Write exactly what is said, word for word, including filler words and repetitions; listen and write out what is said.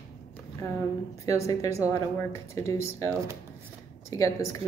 Um, feels like there's a lot of work to do still to get this connection.